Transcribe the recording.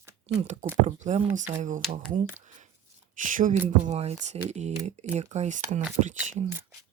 ну, таку проблему, зайву вагу. Що відбувається і яка істинна причина?